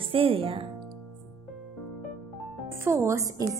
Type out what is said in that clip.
Cilia. Force is